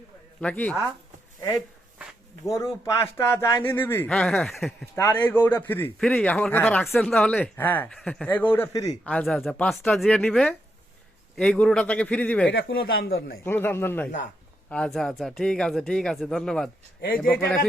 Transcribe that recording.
নাকি? হ্যাঁ, এই গরু পাঁচটা যায়নি নিবি, হ্যাঁ হ্যাঁ তার এই গরুটা ফ্রি। ফ্রি, আমার কথা রাখছেন তাহলে? হ্যাঁ, এই গরুটা ফ্রি। আচ্ছা আচ্ছা, পাঁচটা যে নিবে এই গরুটা তাকে ফ্রি দিবে। এটা কোনো দাম দর নাই। কোনো দাম দর নাই। না। আচ্ছা আচ্ছা, ঠিক আছে, ঠিক আছে, ধন্যবাদ। এই যে টাকা।